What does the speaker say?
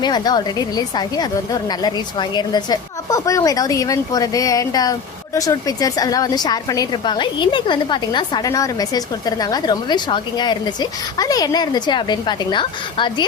வந்து already release ஆகி அது வந்து ஒரு நல்ல ரீச் வாங்கி இருந்துச்சு. அப்போ போய் இவங்க ஏதாவது ஈவெண்ட் போகிறது and photo shoot pictures அதெல்லாம் வந்து ஷேர் பண்ணிட்டு இருப்பாங்க. இன்னைக்கு வந்து பார்த்தீங்கன்னா சடனாக ஒரு மெசேஜ் கொடுத்துருந்தாங்க. அது ரொம்பவே ஷாக்கிங்காக இருந்துச்சு. அதில் என்ன இருந்துச்சு அப்படின்னு பார்த்தீங்கன்னா,